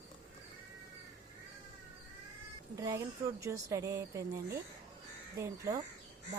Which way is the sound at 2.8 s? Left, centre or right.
Centre.